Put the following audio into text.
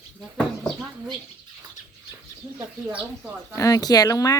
อย่าเก่งข้างลูก มันจะเกลือลงซอย เออ เขี่ยลงมา